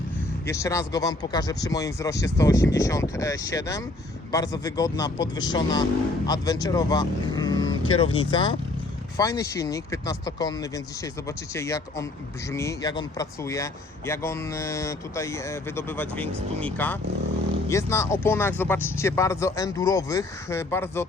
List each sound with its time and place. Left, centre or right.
0.4 s speech: centre